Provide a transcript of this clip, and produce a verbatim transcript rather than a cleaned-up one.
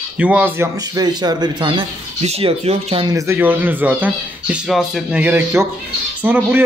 Yuva ağzı yapmış ve içeride bir tane dişi yatıyor. Kendiniz de gördünüz zaten. Hiç rahatsız etmeye gerek yok. Sonra buraya